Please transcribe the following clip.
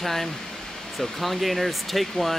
Time. So Kong Gainers, take one.